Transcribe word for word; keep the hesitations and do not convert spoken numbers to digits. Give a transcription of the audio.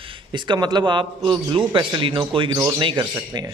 इसका मतलब आप ब्लू पेस्टलिनो को इग्नोर नहीं कर सकते हैं।